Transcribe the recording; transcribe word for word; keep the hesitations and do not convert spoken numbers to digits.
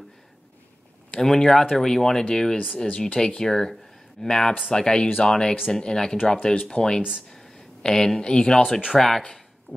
And when you're out there, what you want to do is, is you take your maps, like I use onX, and, and I can drop those points. And you can also track.